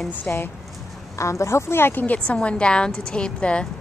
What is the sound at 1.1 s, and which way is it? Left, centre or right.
Speech, left.